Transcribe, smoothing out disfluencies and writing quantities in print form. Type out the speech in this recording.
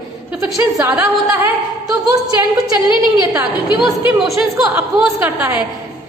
तो फ्रिक्शन ज्यादा होता है तो वो उस चैन को चलने नहीं देता, क्योंकि वो उसके मोशंस को अपोज करता है।